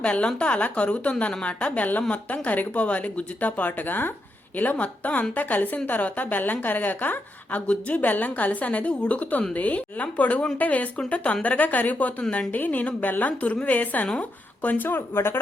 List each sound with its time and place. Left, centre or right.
0.0 s a woman's voice: left